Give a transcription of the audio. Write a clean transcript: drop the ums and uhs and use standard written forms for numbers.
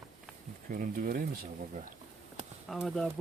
Görüntü vereyim mi sana bak? Ahmet abi.